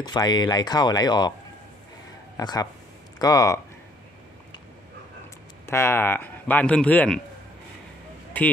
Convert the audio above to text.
ไฟไหลเข้าไหลออก นะครับ ก็ ถ้าบ้านเพื่อนๆ ที่